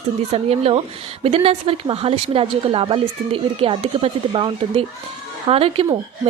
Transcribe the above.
ఈ సమయంలో మిథున రాశి వారికి మహాలక్ష్మి రాజు యొక్క లాభాలు ఇస్తుంది. వీరికి ఆర్థిక పరిస్థితి బాగుంటుంది. ఆరోగ్యము.